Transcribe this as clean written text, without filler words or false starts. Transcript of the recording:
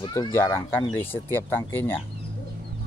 Betul jarangkan di setiap tangkinya.